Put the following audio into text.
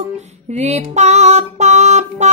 রে পা পা।